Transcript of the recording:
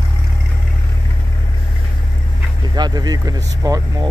You got the vehicle in the sport mode.